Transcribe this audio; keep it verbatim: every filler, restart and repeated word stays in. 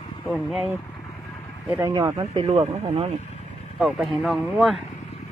ต้นใหญ่ เดี๋ยวเอายอดมันไปลวกเนาะค่ะเนาะนี่ ออกไปให้น้องงัว